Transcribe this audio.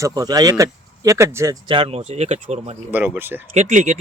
શકો છો, આ એક જ ઝાડનો છે, એક જ છોડમાંથી. બરોબર છે. કેટલી કેટલી.